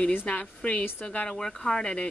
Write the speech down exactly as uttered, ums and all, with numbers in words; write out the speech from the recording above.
Beauty's not free. You still gotta work hard at it.